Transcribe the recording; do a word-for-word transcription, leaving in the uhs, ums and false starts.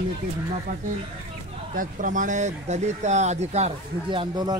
नेते भीमा पाटील, त्याचप्रमाणे दलित अधिकार हे जे आंदोलन.